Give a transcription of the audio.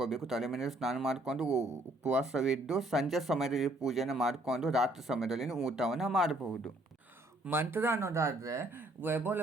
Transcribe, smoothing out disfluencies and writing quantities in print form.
ತಲೆ ಮೇಲೆ ಸ್ನಾನ ಮಾಡಿಕೊಂಡು ಉಪವಾಸವಿದ್ದು ಸಂಜೆ ಸಮಯದಲ್ಲಿ ಪೂಜೆಯನ್ನು ಮಾಡಿಕೊಂಡು ರಾತ್ರಿ ಸಮಯದಲ್ಲಿ ಊಟವನ್ನು ಮಾಡಬಹುದು. ಮಂತ್ರ ಅನ್ನೋದಾದರೆ ವೈಭವ.